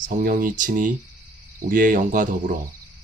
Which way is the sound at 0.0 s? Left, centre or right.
Right.